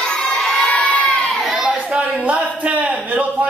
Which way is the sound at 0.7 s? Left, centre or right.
Left.